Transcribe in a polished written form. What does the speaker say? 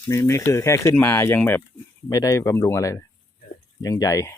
นี่คือแค่ขึ้นมายังแบบไม่ได้บำรุงอะไรเลย ยังใหญ่